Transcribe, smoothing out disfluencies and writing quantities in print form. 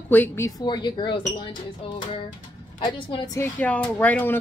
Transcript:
Quick before your girl's lunch is over, I just want to take y'all right on a